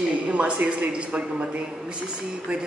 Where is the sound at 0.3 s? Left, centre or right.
Right.